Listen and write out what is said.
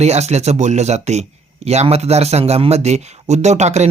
असल्याचं बोललं जाते. या मतदारसंघांमध्ये उद्धव ठाकरे.